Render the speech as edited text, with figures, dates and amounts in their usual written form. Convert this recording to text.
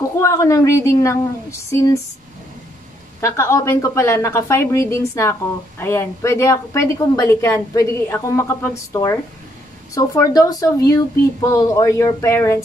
Kukuha ako ng reading ng since kaka-open ko pala, naka 5 readings na ako. Ayan, pwede kong balikan, pwede akong makapag-store. So, for those of you people or your parents